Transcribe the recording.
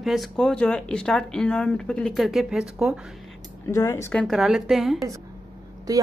Face को जो है स्टार्ट एनरोलमेंट पर क्लिक करके फेस को जो है स्कैन करा लेते हैं। तो।